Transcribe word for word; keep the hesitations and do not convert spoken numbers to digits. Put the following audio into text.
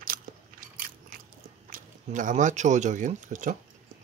음, 아마추어적인, 그렇죠?